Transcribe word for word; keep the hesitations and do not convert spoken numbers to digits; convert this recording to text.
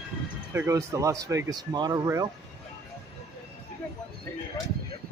There goes the Las Vegas monorail.